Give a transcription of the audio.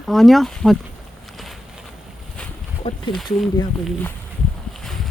아니야. 꽃필 준비하고 있네.